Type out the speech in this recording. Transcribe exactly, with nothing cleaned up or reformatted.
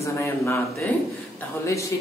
Ion না দেয়, তাহলে সেই।